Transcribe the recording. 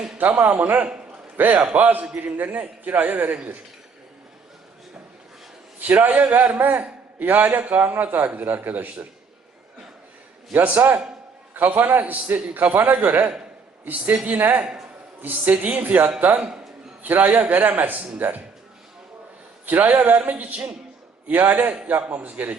Tamamını veya bazı birimlerini kiraya verebilir. Kiraya verme ihale kanuna tabidir arkadaşlar. Yasa kafana göre istediğine istediğin fiyattan kiraya veremezsin der. Kiraya vermek için ihale yapmamız gerekir.